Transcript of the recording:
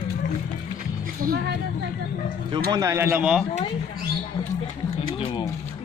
Jumong, naalala mo? Sino Jumong?